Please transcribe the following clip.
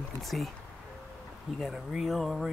You can see you got a real,